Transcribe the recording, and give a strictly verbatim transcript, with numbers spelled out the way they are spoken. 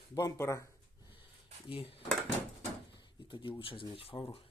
Бампера. І, і тоді лучше зняти фару.